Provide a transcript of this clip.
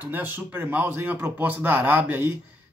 Né? Super Mouse aí, uma proposta da Arábia aí.